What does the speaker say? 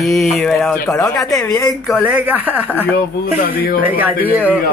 Pero colócate bien, colega. Tío, puta, tío. Venga, tío.